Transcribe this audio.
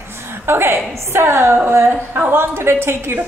Okay, so how long did it take you to